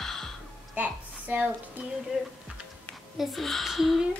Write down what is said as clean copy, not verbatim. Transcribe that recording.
That's so cuter. This is cuter.